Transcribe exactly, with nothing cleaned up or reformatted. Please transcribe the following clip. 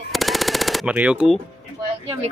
Mặt người yêu cũ. Nhưng mà mình.